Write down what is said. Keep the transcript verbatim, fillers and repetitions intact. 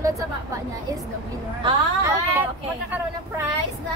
Sa baba niya is the winner. Ah, okay, At okay. magkakaroon ng prize na.